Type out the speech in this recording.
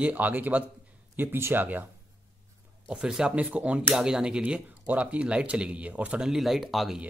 ये आगे के बाद ये पीछे आ गया और फिर से आपने इसको ऑन किया आगे जाने के लिए और आपकी लाइट चली गई है और सडनली लाइट आ गई है।